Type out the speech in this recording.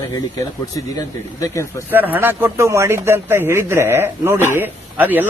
ಹೇಳಿಕೆಯನ್ನು ಕೊಡಿಸಿದ್ದೀರಿ ಅಂತ ಹೇಳಿ, ಇದಕ್ಕೆ ಸರ್, ಹಣ ಕೊಟ್ಟು ಮಾಡಿದ್ದಂತ ಹೇಳಿದ್ರೆ ನೋಡಿ, ಅದು ಎಲ್ಲ.